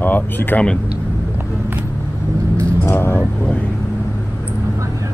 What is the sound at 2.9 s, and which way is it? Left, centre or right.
Vehicle, left.